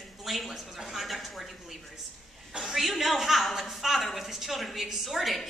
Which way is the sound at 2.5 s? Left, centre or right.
Centre.